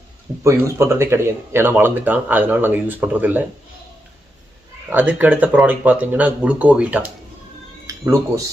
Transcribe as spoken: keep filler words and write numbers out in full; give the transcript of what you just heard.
இப்போ யூஸ் பண்ணுறதே கிடையாது, ஏன்னா வளர்ந்துட்டான், அதனால் நாங்கள் யூஸ் பண்ணுறது இல்லை. அதுக்கடுத்த ப்ராடக்ட் பார்த்தீங்கன்னா குளுக்கோவீட்டா குளுக்கோஸ்.